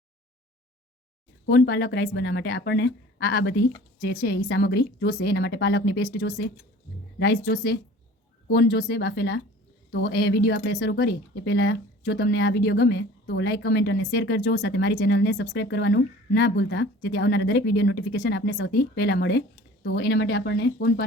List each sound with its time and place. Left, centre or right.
1.5 s speech: left